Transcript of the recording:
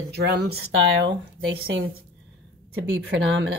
Drum style, they seem to be predominant.